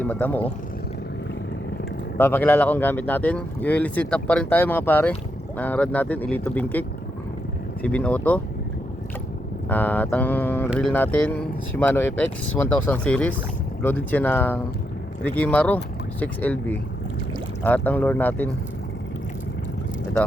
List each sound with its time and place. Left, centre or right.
0.0 s speech: centre
2.1 s speech: centre
9.6 s speech: centre